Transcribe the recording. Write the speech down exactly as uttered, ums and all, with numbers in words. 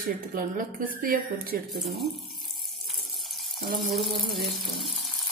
எடுத்துக்கலாம். நல்லா கிறிஸ்பியாக பொரிச்சு எடுத்துக்கணும். நல்லா மொறு மொறுன்னு வேகணும்.